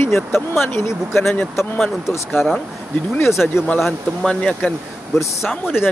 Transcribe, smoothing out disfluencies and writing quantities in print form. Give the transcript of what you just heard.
Teman ini bukan hanya teman untuk sekarang di dunia saja, malahan teman ni akan bersama dengan